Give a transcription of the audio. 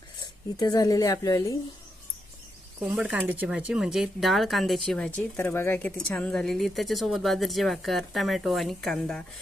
इथे झालेली आपल्यावाली कोंबड कांद्याची भाजी, म्हणजे डाळ कांद्याची भाजी. तर बघा किती छान झालेली. त्याच्यासोबत बाजरीची भाकर, टमॅटो आणि कांदा.